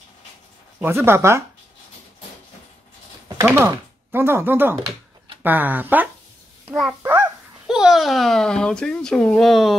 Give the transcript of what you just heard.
我是爸爸。彤彤，彤彤，彤彤，爸爸，爸爸。哇，好清楚哦。